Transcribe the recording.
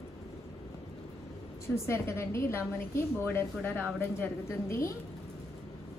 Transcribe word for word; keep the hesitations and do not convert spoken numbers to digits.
చూసారు కదండి, ఇలా మనకి బోర్డర్ కూడా రావడం జరుగుతుంది.